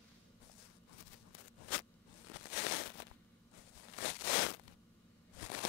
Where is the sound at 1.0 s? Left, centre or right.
Left.